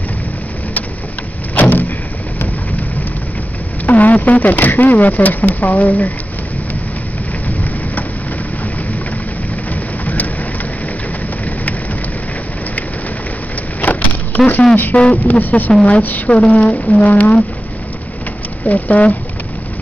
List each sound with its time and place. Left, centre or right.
1.5 s vehicle: left
3.8 s speech: left
10.0 s vehicle: left
13.7 s vehicle: left
14.9 s a woman's voice: left
18.7 s speech: left